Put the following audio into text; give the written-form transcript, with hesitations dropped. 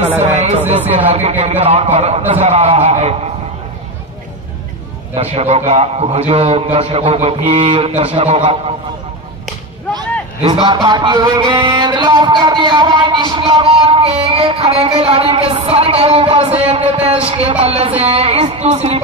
इस cricket ground पर नजर आ रहा है। दर्शकों का हुजूम, दर्शकों की भीड़, दर्शकों का इस बार पार्टी हुई गेंद लॉक कर दिया वाइट के खड़े खिलाड़ी के सर के ऊपर से नितेश के बल्ले से इस दूसरी।